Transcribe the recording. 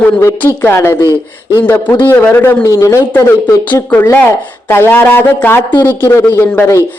உன் வெற்றிக்கானது. இந்த புதிய வருடம் நீ நினைத்ததை பெற்றுக்கொள்ள தயாராக காத்திருக்கிறது என்பதை.